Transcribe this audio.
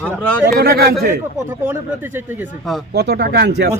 কত টাকা আনছে? কথা কোনে প্রতি চাইতে গেছে। কত টাকা আনছে?